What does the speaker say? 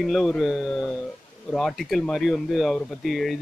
ஒரு ஆர்டிக்கல் மாதிரி வந்து அவரை பற்றி எழுதி.